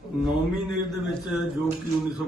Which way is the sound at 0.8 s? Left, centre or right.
Centre.